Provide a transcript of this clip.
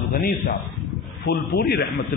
Ghani Saheb Phulpuri Rahmat.